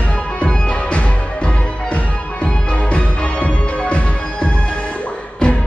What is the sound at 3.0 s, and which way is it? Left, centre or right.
Music, left.